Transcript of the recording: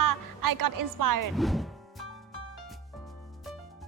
I got inspired.